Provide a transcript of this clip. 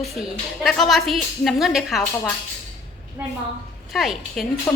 สี แต่เขาว่าสีน้ำเงินได้ขาวเขาว่า แม่นมอ ใช่ เห็นคน